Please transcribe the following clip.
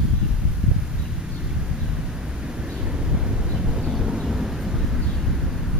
(no speech)